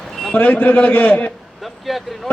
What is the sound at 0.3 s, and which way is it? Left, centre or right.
A man's voice, left.